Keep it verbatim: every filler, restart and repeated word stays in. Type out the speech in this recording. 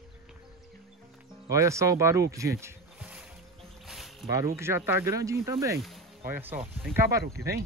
Olha só o Baruque, gente. Baruque já tá grandinho também. Olha só. Vem cá, Baruque, vem.